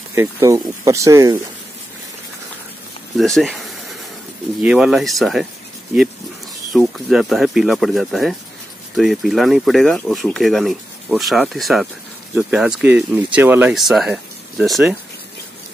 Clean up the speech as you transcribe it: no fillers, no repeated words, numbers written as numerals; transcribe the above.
एक तो ऊपर से जैसे ये वाला हिस्सा है ये सूख जाता है, पीला पड़ जाता है, तो ये पीला नहीं पड़ेगा और सूखेगा नहीं। और साथ ही साथ जो प्याज के नीचे वाला हिस्सा है, जैसे।